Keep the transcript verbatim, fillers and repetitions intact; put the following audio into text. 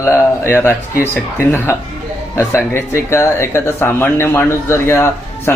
मला या राजकीय शक्तींना सांगायचे का, एखादा सामान्य माणूस जर या.